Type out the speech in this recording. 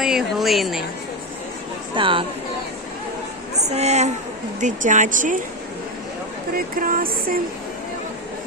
Глини. Так, це дитячі прикраси.